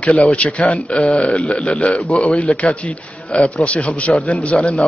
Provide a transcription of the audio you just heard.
لاوەکیەکان بۆ ئەوەی لە کاتی پرۆسەی هەڵبژاردن بزانن.